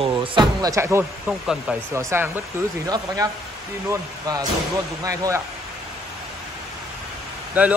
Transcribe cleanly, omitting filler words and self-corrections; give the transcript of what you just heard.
Xăng là chạy thôi, không cần phải sửa sang bất cứ gì nữa các bác nhá. Đi luôn và dùng luôn, dùng ngay thôi ạ. Đây.